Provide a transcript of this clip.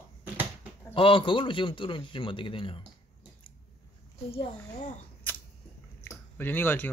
그걸로 지금 뚫으면 어떻게 되냐? 되게 해. 어제 니가 지금.